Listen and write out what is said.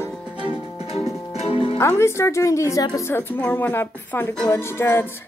I'm gonna start doing these episodes more when I find a glitch that